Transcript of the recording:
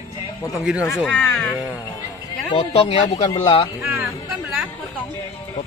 Potong gini langsung. Ah. Ya. Jangan Potong ya, bukan belah. Ah, bukan belah, potong.